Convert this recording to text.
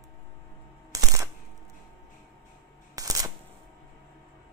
(no speech)